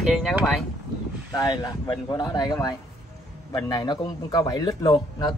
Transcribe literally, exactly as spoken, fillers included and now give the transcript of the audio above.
Khiên nha các bạn. Đây là bình của nó đây các bạn. Bình này nó cũng có bảy lít luôn, nó.